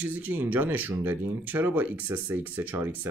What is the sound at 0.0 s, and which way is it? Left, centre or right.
Speech, right.